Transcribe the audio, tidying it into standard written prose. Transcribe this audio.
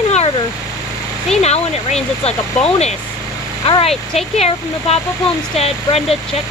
Harder. See, now when it rains, it's like a bonus. All right, take care from the Pop-Up Homestead. Brenda, check.